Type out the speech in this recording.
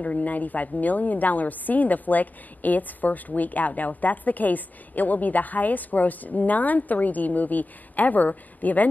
$195 million seeing the flick its first week out. Now, if that's the case, it will be the highest grossed non-3D movie ever. The Avengers.